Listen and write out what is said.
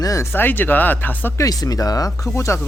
사이즈가 다 섞여 있습니다. 크고 작은.